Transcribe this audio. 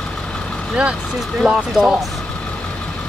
They're not too tall. Blocked off.